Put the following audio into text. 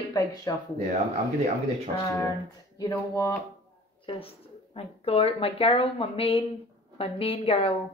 Big shuffle. Yeah, I'm gonna trust you here. And you know what? Just my girl, my main girl.